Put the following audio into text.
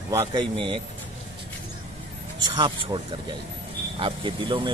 वाकई में एक छाप छोड़कर जाएगी, आपके दिलों में।